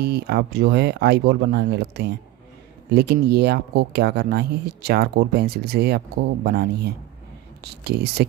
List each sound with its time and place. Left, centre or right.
0.0 s speech: right